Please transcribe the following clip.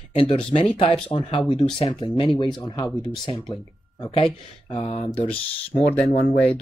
And there's many types on how we do sampling, many ways on how we do sampling. Okay, there's more than one way.